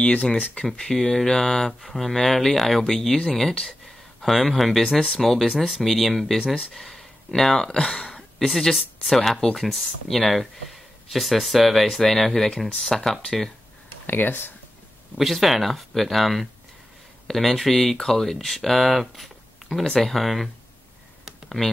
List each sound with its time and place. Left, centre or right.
0.0 s speech: left
0.7 s speech: centre
7.2 s speech: centre
8.1 s a sound: centre
9.0 s speech: centre
14.0 s speech: left
15.3 s speech: centre
19.8 s speech: centre
20.2 s speech: centre